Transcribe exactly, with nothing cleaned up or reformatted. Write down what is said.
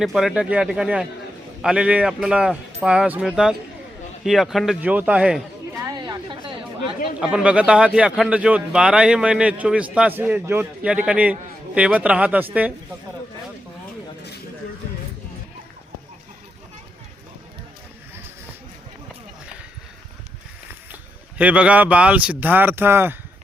पर्यटक या ठिकाणी आलेले आपल्याला पाहावयास मिळतात. ही अखंड ज्योत आहे. आपण बघत आहात, ही अखंड ज्योत बाराही महिने चोवीस तास ही ज्योत या ठिकाणी तेवत राहत असते. हे बघा, बाल सिद्धार्थ.